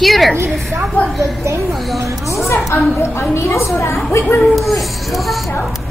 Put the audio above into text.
Computer. I need a shovel. The thing going on. I need a sword. Wait, wait, wait, wait, wait. Go back out.